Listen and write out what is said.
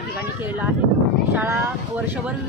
ठिकाणी केलेलं आहे. शाळा वर्षभर.